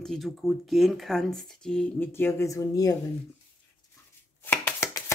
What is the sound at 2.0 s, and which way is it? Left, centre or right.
Speech, left.